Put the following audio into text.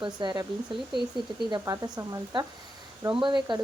Sir அப்படின்னு சொல்லி பேசிகிட்டு இருக்கு. இதை பார்த்த சமந்தா ரொம்பவே.